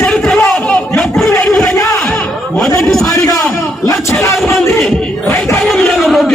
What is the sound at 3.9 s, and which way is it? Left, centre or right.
Speech, left.